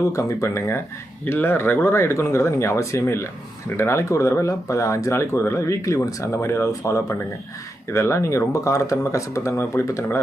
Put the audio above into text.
கம்மி பண்ணுங்கள். இல்லை ரெகுலராக எடுக்கணுங்கிறத நீங்கள் அவசியமே இல்லை. 2 நாளைக்கு ஒரு தடவை இல்லை 5 நாளைக்கு ஒரு தடவை, வீக்லி ஒன்ஸ் அந்த மாதிரி ஏதாவது ஃபாலோ பண்ணுங்கள். இதெல்லாம் நீங்கள் ரொம்ப காரத்தன்மை, கசப்புத்தன்மை, புளிப்புத்தன்மைலாம்.